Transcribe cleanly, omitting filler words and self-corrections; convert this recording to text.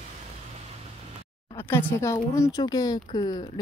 아까 제가 오른쪽에 그